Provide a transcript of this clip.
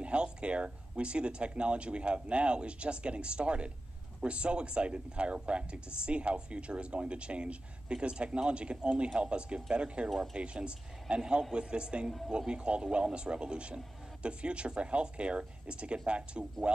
In healthcare, we see the technology we have now is just getting started. We're so excited in chiropractic to see how future is going to change because technology can only help us give better care to our patients and help with this thing, what we call the wellness revolution. The future for healthcare is to get back to